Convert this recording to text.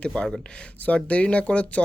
পারবেন। সো আর দেরি না করে।